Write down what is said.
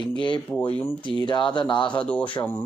எங்கே போயும் தீராத நாகதோஷம்.